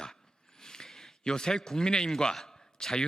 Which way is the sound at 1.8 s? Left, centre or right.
Centre.